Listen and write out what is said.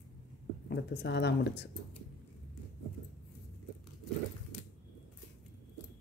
அடுத்து சாதா முடிச்சு.